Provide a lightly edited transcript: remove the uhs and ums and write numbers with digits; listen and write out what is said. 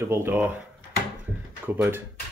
Double door cupboard.